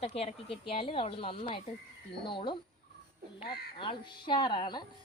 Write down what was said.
ഇതൊക്കെ ഇറക്കി കെട്ടിയാൽ അവൾ നന്നായിട്ട് തിന്നോളും. എല്ലാം ആൾ ഉഷാറാണ്.